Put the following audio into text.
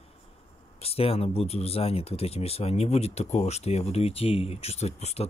Постоянно буду занят вот этим рисованием. Не будет такого, что я буду идти и чувствовать пустоту.